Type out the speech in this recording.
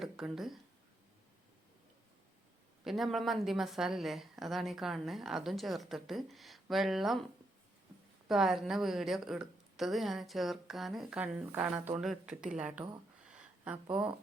എടുക്കുന്നുണ്ട്. പിന്നെ നമ്മൾ മന്തി മസാല അല്ലേ, അതാണ് ഈ കാണുന്നത്. അതും ചേർത്തിട്ട് വെള്ളം പാരുന്ന വീഡിയോ എടുത്തത് ഞാൻ ചേർക്കാൻ കാണാത്തതുകൊണ്ട് ഇട്ടിട്ടില്ല കേട്ടോ. അപ്പോൾ.